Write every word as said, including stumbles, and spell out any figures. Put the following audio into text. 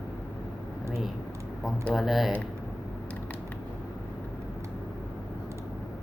นี่วางตัวเลย